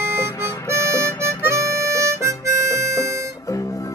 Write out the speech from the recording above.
(no speech)